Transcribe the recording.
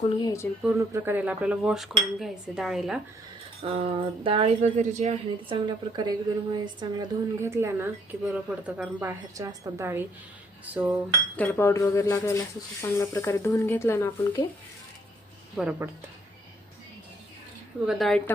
टाकून घ्यायचे आणि पूर्ण प्रकारे याला आपल्याला वॉश करून घ्यायचे डाळीला. डाळी वगैरे जे आहे ना, ते चांगल्या प्रकारे एक दोन वेळेस चांगल्या धुवून घेतल्या ना की बरं पडतं, कारण बाहेरच्या असतात डाळी. सो त्याला पावडर वगैरे लागलेलं असतं. सो चांगल्या प्रकारे धुवून घेतलं ना आपण की बरं पडतं. बघा, डाळीत.